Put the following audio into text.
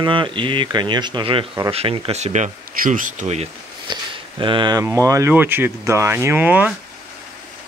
И, конечно же, хорошенько себя чувствует. Малечек Данио.